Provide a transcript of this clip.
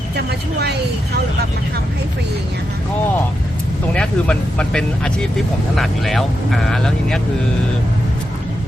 จะมาช่วยเขาหรือแบบมาทำให้ฟรีอย่างเงี้ยค่ะ ก็ตรงเนี้ยคือมันเป็นอาชีพที่ผมถนัดอยู่แล้วแล้วทีเนี้ยคือ